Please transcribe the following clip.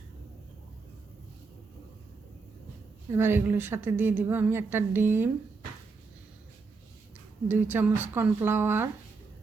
এবার এগুলোর সাথে দিয়ে দিব আমি একটা ডিম, 2 চামচ কর্নফ্লাওয়ার।